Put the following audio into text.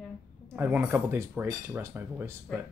I'd want a couple days break to rest my voice, but.